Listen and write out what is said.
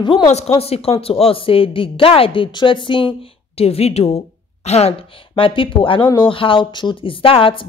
Rumors come still come to us say the guy dey threaten Davido, and my people, I don't know how truth is that.